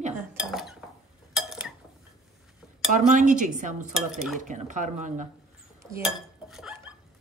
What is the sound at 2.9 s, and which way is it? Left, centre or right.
Dishes, right.